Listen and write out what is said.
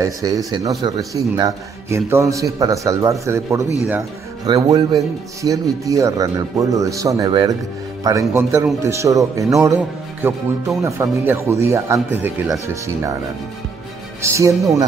SS no se resigna y entonces, para salvarse de por vida, revuelven cielo y tierra en el pueblo de Sonneberg para encontrar un tesoro en oro que ocultó una familia judía antes de que la asesinaran. Siendo una